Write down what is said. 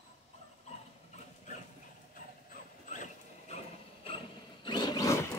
(no speech)